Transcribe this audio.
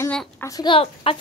And then I forgot.